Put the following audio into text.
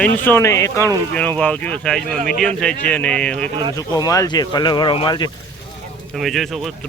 391 રૂપિયાનો ભાવ થયો. સાઇઝમાં મીડિયમ સાઇઝ છે અને એકદમ સૂકો માલ છે, કલરવાળો માલ છે. તમે જોઈ શકો.